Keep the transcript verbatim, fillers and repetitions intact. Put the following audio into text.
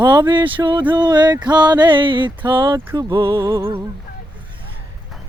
আমি শুধু এখানেই থাকবো।